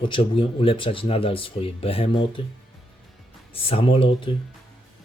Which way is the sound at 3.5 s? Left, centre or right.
Left.